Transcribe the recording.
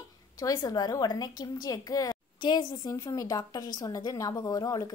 சோய் சொல்வார். உடனே கிம்ஜிக்கு JSS இன்ஃபமி doctor சொன்னது ஞாபகம் வரும். அவளுக்கு.